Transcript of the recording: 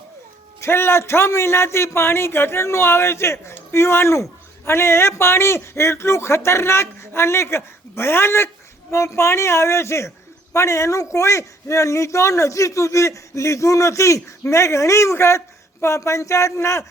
છેલ્લા 6 મહિનાથી પાણી ગટરનું આવે છે પીવાનું, અને એ પાણી એટલું ખતરનાક અને ભયાનક પાણી આવે છે, પણ એનું કોઈ નિદાન હજી સુધી લીધું નથી. મેં ઘણી વખત પંચાયતના.